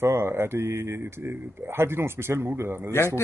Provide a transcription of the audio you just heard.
Har de nogle specielle muligheder nede i skolen?